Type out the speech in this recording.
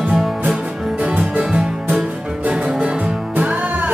(no speech)